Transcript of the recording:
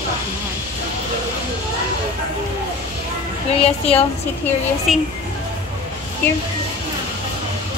Here, Yasi, oh. Sit here, Yasi. Here.